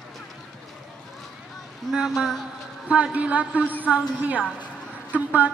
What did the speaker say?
Nama Fadilatus Salhia, tempat.